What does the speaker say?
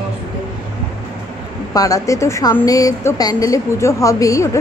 পাড়াতে তো সামনে তো প্যান্ডেলে পুজো হবেই, ওটা।